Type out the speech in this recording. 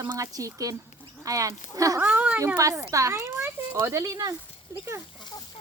Mga chicken. Ayan. Yung pasta. Oh, dali na. Halika.